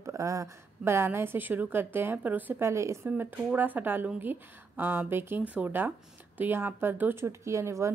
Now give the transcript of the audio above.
बनाना इसे शुरू करते हैं, पर उससे पहले इसमें मैं थोड़ा सा डालूंगी बेकिंग सोडा। तो यहाँ पर 2 चुटकी यानी 1